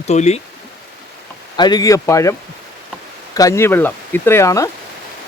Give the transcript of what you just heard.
തൊലി, അഴുകിയ പഴം, കഞ്ഞിവെള്ളം, ഇത്രയാണ്.